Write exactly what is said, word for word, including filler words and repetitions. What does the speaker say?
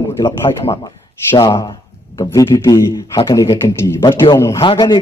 Kila pai khamat sha ka V P P hakane ka kenti bat kyong hakane.